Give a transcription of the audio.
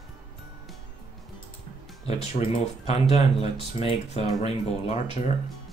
Let's remove Panda and let's make the rainbow larger.